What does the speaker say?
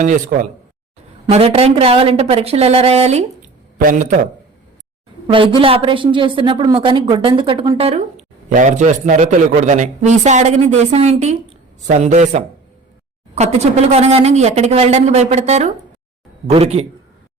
చేసుకోవాలి. మొదటి ర్యాంక్ రావాలంటే పరీక్షలు ఎలా రాయాలి? పెన్నుతో. వైద్యులు ఆపరేషన్ చేస్తున్నప్పుడు ముఖానికి గుడ్డెందుకు కట్టుకుంటారు? ఎవరు చేస్తున్నారో తెలియకూడదని. వీసా అడగని దేశం ఏంటి? సందేశం. కొత్త చెప్పులు కొనగానే ఎక్కడికి వెళ్ళడానికి భయపడతారు? గుడికి.